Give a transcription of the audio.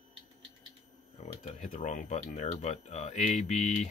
I went to hit the wrong button there, but A, B,